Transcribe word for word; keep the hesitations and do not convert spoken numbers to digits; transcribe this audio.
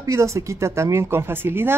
Rápido, se quita también con facilidad.